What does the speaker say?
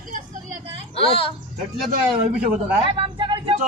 हा. भेटल्याचा अभिषेक होतो काय? आमच्याकडे.